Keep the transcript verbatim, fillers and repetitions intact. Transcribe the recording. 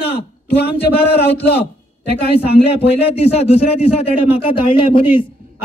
तूं आमचे बरो रावतलो. तेका हांवें सांगलें पयल्याच दिसा, दुसऱ्या दिसा तेणें म्हाका धाडले मनीस.